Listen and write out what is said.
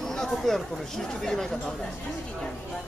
んなことやるとね、集中できないからダメだ。